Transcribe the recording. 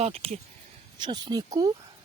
Часнику.